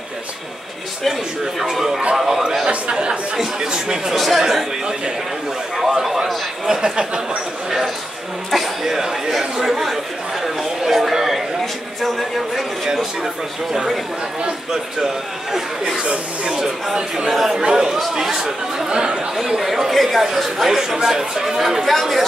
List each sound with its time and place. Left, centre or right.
1.4 s speech: centre
2.6 s speech: right
4.1 s speech: centre
6.2 s a sound: centre
8.5 s speech: centre
12.8 s speech: centre
14.4 s speech: centre
16.5 s speech: centre
17.6 s speech: centre
18.9 s speech: right
19.9 s speech: centre
21.8 s speech: centre